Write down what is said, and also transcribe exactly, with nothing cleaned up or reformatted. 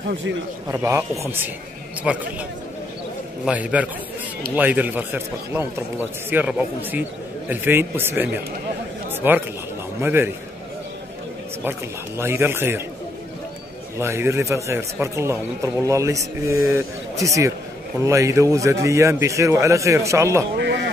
أربعة وخمسين تبارك الله، الله يبارك الله يدير الخير تبارك الله، ونطلب الله التيسير. أربعة وخمسين ألفين وسبعمائة تبارك الله، اللهم بارك تبارك الله، الله يدير الخير، الله يدير لي الخير تبارك الله، ونطلب الله اللي التيسير، والله يدوز هاد الأيام بخير وعلى خير ان شاء الله.